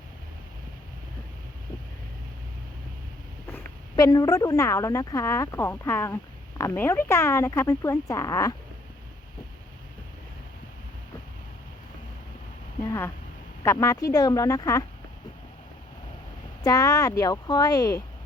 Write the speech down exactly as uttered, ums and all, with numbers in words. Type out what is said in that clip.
เป็นฤดูหนาวแล้วนะคะของทางอเมริกานะคะเพื่อนๆจ๋า เนี่ยค่ะ กลับมาที่เดิมแล้วนะคะ จ้า เดี๋ยวค่อย